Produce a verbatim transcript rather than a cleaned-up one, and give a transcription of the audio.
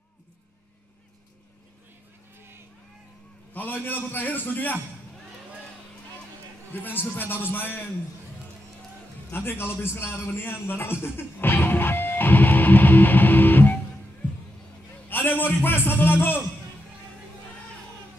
Kalau ini lagu terakhir, setuju ya? Defense Defense harus main. Nanti kalau Biskra reunian baru. Ada yang mau request satu lagu?